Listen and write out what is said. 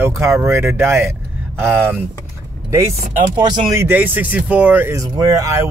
No carburetor diet. Unfortunately, day 64 is where I